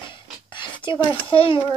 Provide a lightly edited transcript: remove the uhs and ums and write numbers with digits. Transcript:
Gotta do my homework.